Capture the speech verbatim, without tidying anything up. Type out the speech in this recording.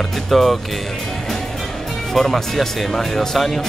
Cuarteto que forma así hace más de dos años.